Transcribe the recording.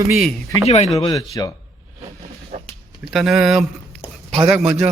룸이 굉장히 많이 넓어졌죠. 일단은 바닥 먼저.